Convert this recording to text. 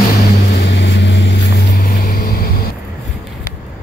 (no speech)